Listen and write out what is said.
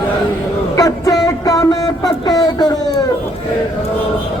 کچے کامے پکے کرو۔